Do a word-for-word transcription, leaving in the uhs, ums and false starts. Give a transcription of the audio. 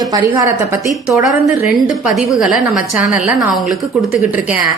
பரிகாரத்தை பத்தி தொடர்ந்து ரெண்டு பதிவுகளை நம்ம சேனல்ல நான் உங்களுக்கு கொடுத்துக்கிட்டு இருக்கேன்.